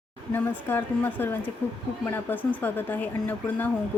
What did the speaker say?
नमस्कार, तुम्हा सर्वांचे खूप खूप मनापासून स्वागत आहे अन्नपूर्णा होम.